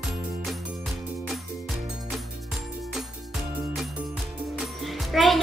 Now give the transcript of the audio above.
Right